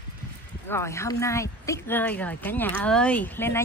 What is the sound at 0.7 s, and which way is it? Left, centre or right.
Speech, centre.